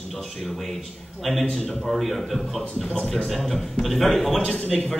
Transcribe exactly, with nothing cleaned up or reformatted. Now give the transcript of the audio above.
Industrial wage. I mentioned earlier about cuts in the public sector, but the very, I want just to make a very